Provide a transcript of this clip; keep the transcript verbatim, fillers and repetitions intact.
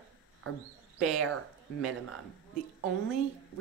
are bare minimum. The only